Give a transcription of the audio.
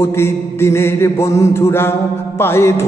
অতীত দিনের বন্ধুরা পায়ে।